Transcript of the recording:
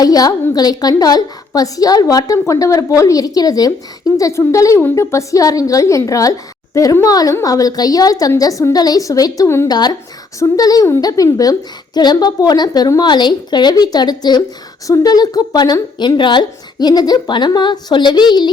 ஐயா, உங்களை கண்டால் பசியால் வாட்டம் கொண்டவர் போல் இருக்கிறது. இந்த சுண்டலை உண்டு பசியாருங்கள் என்றாள். பெருமாளும் அவள் கையால் தந்த சுண்டலை சுவைத்து உண்டார். சுண்டலை உண்ட பின்பு கிளம்ப போன பெருமாளை கிழவி தடுத்து, சுண்டலுக்கு பணம் என்றால். எனது பணமா? சொல்லவே இல்லை.